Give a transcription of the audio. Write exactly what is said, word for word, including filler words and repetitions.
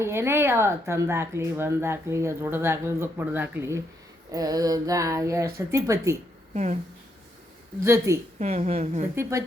ಏನೇ ಯಾವ ತಂದಾಕ್ಲಿ ಬಂದಾಕ್ಲಿ ದುಡ್ದಾಕ್ಲಿ ದುಃಖ ಪಡ್ದಾಕ್ಲಿ ಗಾ ಸತಿಪತಿ ಹ್ಞೂ ಜೊತೆ ಹ್ಞೂ ಹ್ಞೂ ಹ್ಞೂ ಸತಿಪತಿ.